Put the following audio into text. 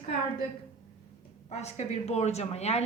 Çıkardık. Başka bir borcama yerleştirdik.